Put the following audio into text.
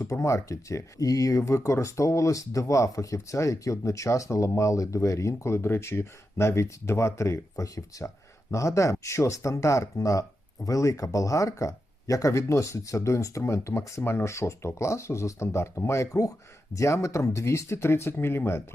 Супермаркеті. І використовувалось два фахівця, які одночасно ламали двері. Інколи, до речі, навіть 2-3 фахівця. Нагадаємо, що стандартна велика болгарка, яка відноситься до інструменту максимально 6 класу за стандартом, має круг діаметром 230 мм.